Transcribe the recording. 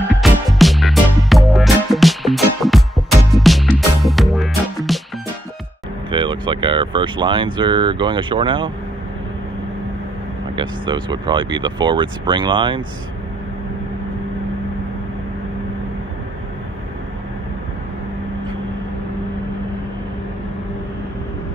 Okay, looks like our first lines are going ashore now. I guess those would probably be the forward spring lines.